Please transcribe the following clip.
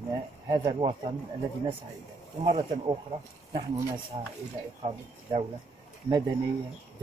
هذا الوطن الذي نسعى إليه. ومرة أخرى نحن نسعى إلى إقامة دولة مدنية.